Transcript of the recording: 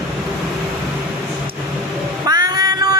Pangano.